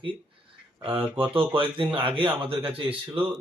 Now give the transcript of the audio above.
গত কয়েকদিন আগে আমাদের কাছে এসেছিল।